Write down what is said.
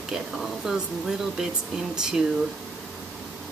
Get all those little bits into.